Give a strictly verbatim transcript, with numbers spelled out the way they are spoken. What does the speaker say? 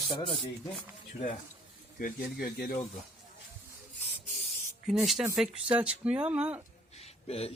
Ağaçlara da değdi. Şuraya. Gölgeli gölgeli oldu. Güneşten pek güzel çıkmıyor ama. Ee,